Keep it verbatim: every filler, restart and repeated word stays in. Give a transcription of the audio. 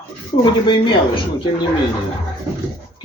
Ну, вроде бы и мелочь, но тем не менее.